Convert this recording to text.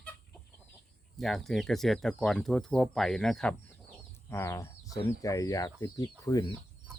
อยากให้เกษตรกรทั่ว ๆ ไปนะครับ สนใจอยากจะพลิกฟื้น